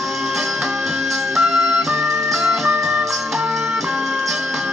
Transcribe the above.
(no speech)